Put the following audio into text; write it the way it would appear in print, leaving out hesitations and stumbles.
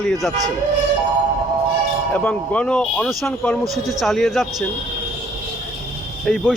চালিয়ে যাচ্ছেন এবং গণ অনশন কর্মসূচি চালিয়ে যাচ্ছেন। এই।